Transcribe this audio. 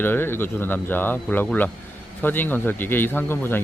읽어주는 남자 굴라굴라 서진건설기계 이상근 부장.